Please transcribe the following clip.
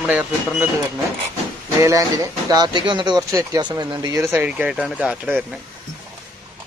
നമ്മുടെ എയർ ഫിൽറ്ററിന്റെ ഇത് വരുന്നത്. ലേലാൻഡിന് ടാറ്റയ്ക്ക് വന്നിട്ട് കുറച്ച് വ്യത്യാസം വരുന്നുണ്ട്. ഈ ഒരു സൈഡിലേക്കായിട്ടാണ് ടാറ്റയുടെ വരുന്നത്.